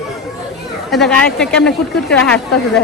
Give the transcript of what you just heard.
দেখ আরেকটা কেমনে কুটকুট করে হাসতেছে।